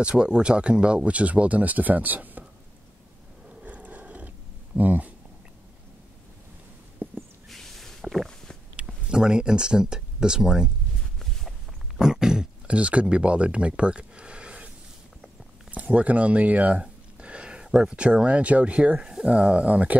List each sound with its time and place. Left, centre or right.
0.0 s speech: right
3.6 s a sound: right
4.7 s speech: right
7.0 s a sound: right
7.4 s a sound: centre
9.1 s speech: centre
12.0 s throat clearing: centre
12.6 s speech: right
15.7 s speech: right
17.2 s a sound: right
17.6 s speech: centre
17.9 s speech: right